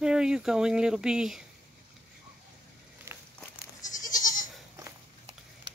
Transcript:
Where are you going, little bee?